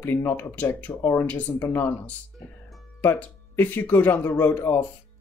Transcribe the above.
Not object to oranges and bananas. But if you go down the road of